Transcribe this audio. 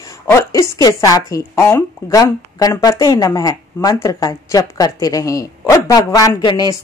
और इसके साथ ही ओम गंग गणपते नमः मंत्र का जप करते रहें और भगवान गणेश।